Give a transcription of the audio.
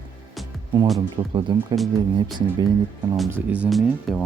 Umarım topladığım karelerin hepsini beğenip kanalımızı izlemeye devam.